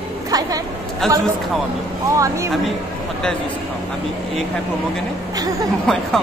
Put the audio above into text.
খাই খাই। আৰু জুচ খাওঁ আমি। অঁ, আমি সদায় জুচ খাওঁ। আমি এই খাই প্ৰমগ্ৰেনেট, মই খাওঁ।